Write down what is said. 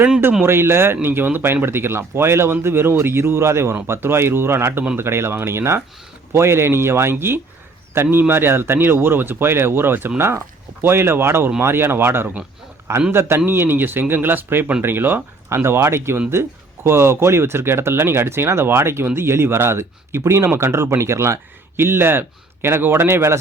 ரெண்டு முறையில் நீங்கள் வந்து பயன்படுத்திக்கலாம். புயலை வந்து வெறும் ஒரு 20 ரூபாதே வரும். 10 ரூபா 20 ரூபா நாட்டு மருந்து கடையில் வாங்கினீங்கன்னா புயலை நீங்கள் வாங்கி தண்ணி மாதிரி அதில் தண்ணியில் ஊற வச்சு புயலை ஊற வச்சோம்னா புயலை வாடை ஒரு மாதிரியான வாடை இருக்கும். அந்த தண்ணியை நீங்கள் எங்கெங்கெல்லாம் ஸ்ப்ரே பண்ணுறீங்களோ அந்த வாடைக்கு வந்து கோழி வச்சுருக்க இடத்துல நீங்கள் அடிச்சிங்கன்னா அந்த வாடைக்கு வந்து எலி வராது. இப்படியும் நம்ம கண்ட்ரோல் பண்ணிக்கிறலாம். இல்லை எனக்கு உடனே வேலை.